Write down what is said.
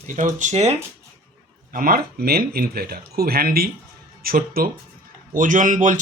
এটা হচ্ছে আমার মেন ইনফ্লেটার, খুব হ্যান্ডি, ছোট্ট, ওজন বলছে।